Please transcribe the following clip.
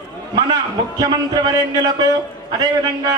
మన ముఖ్యమంత్రి వరేణ్యులకు, అదేవిధంగా.